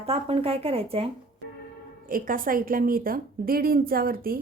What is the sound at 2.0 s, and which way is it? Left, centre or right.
A woman's voice, right.